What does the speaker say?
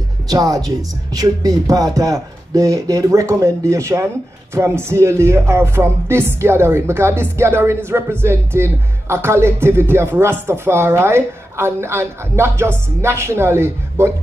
Charges should be part of the recommendation from CLA or from this gathering, because this gathering is representing a collectivity of Rastafari and not just nationally but